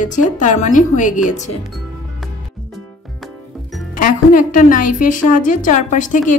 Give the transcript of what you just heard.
তার মানে হয়ে গিয়েছে। এখন একটা নাইফের সাহায্যে চারপাশ থেকে।